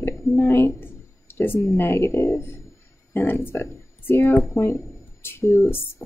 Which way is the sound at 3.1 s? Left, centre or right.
Left.